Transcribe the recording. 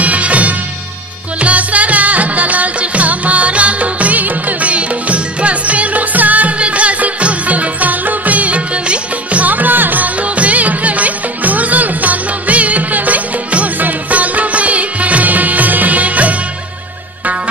ښکلا سره دلال چې خماران لوبې کوي، په سپین رخسار مې داسې تور زلفان لوبې کوي، خماران لوبې کوي، تور زلفان لوبې کوي، تور زلفان لوبې کوي.